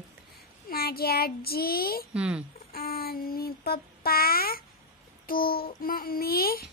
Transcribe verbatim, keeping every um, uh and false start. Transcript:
माझी आजी हम्म. आणि पप्पा, तू, मम्मी.